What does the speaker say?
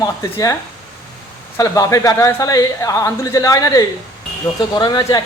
মারতেছি। হ্যাঁ শালা বাপের ব্যাটা হয় শালা, এই আন্দুলে জেলে হয় না রে। লোক তো গরমে আছে। এক।